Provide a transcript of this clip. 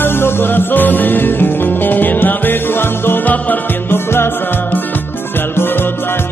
Corazones, quien la ve cuando va partiendo plaza, se alborota.